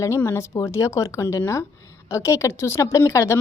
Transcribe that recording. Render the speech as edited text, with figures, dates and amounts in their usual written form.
మనస్ఫూర్తిగా కోరుకుంటున్నా. ఓకే, ఇక్కడ చూసినప్పుడు మీకు అర్థం.